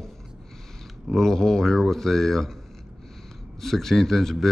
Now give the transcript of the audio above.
Little hole here with a 16th inch bit.